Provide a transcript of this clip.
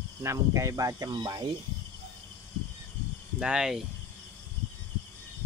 5 cây 370. Đây.